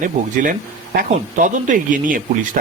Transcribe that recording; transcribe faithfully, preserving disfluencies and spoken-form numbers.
ভুগছিলেন। এখন তদন্ত এগিয়ে নিয়ে পুলিশ।